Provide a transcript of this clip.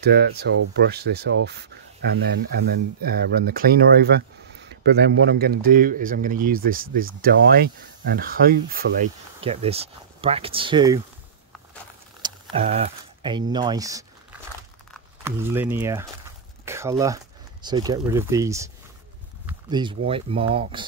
dirt, so I'll brush this off and then run the cleaner over. But then what I'm going to do is I'm going to use this dye and hopefully get this back to a nice linear color. So get rid of these white marks.